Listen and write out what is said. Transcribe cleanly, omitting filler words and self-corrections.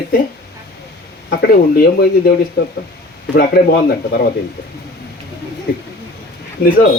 అయితే అక్కడే ఉండు, ఏం పోయింది దేవుడి స్తోత్రం. ఇప్పుడు అక్కడే బాగుందంట. తర్వాత వెళ్తే నిజం.